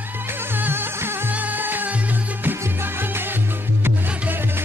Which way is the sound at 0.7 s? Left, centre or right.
Right.